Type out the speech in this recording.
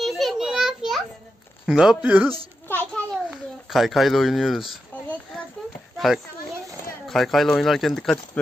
Şimdi ne yapıyoruz? Ne yapıyoruz? Kaykay oynuyoruz. Kaykayla oynuyoruz. Evet, bakın. Kaykayla oynarken dikkat etme.